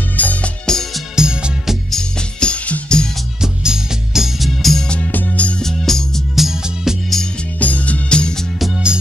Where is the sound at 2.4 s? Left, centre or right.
Left.